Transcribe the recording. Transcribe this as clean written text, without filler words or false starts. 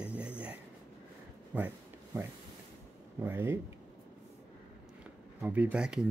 Yeah. Wait, wait, wait. I'll be back in.